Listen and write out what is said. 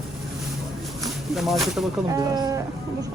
Bir de markete bakalım biraz. Dur.